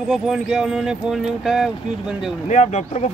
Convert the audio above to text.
को फोन किया, उन्होंने फोन नहीं उठाया, स्विच बंद है उन्होंने। नहीं, आप डॉक्टर को।